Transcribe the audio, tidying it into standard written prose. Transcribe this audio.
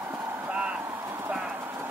Bad, bad.